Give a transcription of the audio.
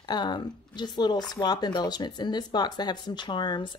Just little swap embellishments. In this box, I have some charms.